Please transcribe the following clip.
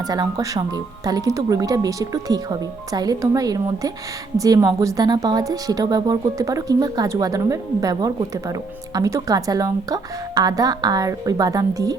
কাঁচা লঙ্কার সঙ্গে, তাহলে কিন্তু গ্রেভিটা বেশ একটু ঠিক হবে। চাইলে তোমরা এর মধ্যে যে মগজদানা পাওয়া যায় সেটাও ব্যবহার করতে পারো, কিংবা কাজু বাদামের ব্যবহার করতে পারো। আমি তো কাঁচা লঙ্কা, আদা আর ওই বাদাম দিয়ে।